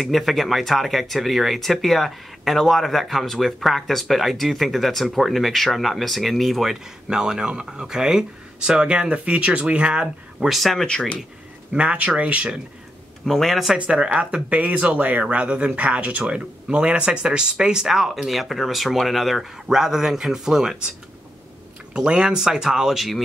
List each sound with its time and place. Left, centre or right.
0.0 s speech: centre
7.1 s speech: centre
10.5 s speech: centre
10.9 s speech: centre
11.7 s speech: right
13.2 s speech: centre
13.7 s speech: right
21.9 s speech: centre